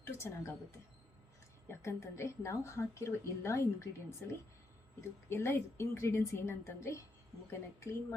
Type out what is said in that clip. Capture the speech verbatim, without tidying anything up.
ಚೆನ್ನಾಗಾಗುತ್ತೆ. ಯಾಕಂತಂದರೆ ನಾವು ಹಾಕಿರುವ ಎಲ್ಲ ಇಂಗ್ರೀಡಿಯೆಂಟ್ಸಲ್ಲಿ ಇದು ಎಲ್ಲ ಇಂಗ್ರೀಡಿಯೆಂಟ್ಸ್ ಏನಂತಂದರೆ ಮುಖನ ಕ್ಲೀನ್.